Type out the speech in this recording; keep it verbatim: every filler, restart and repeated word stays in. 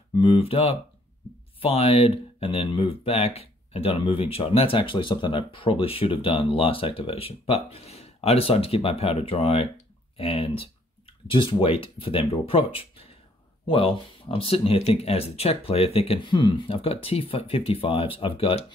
Moved up, fired, and then moved back and done a moving shot. And that's actually something I probably should have done last activation. But I decided to keep my powder dry and just wait for them to approach. Well, I'm sitting here thinking, as the Czech player, thinking, hmm, I've got T fifty-fives, I've got